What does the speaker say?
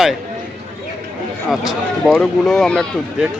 আচ্ছা, বড়গুলো আমরা একটু দেখি।